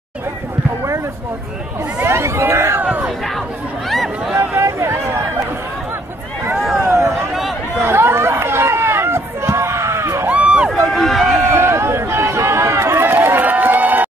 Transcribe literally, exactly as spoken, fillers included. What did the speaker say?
Awareness.